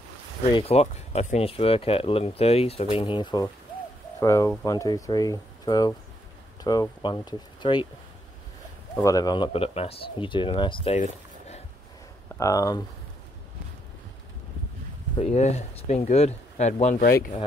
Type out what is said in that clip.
3 o'clock. I finished work at 11:30, so I've been here for 12, 1, 2, 3, 12, 12, 1, 2, 3. Or whatever, I'm not good at maths. You do the maths, David. But yeah, it's been good. I had one break. I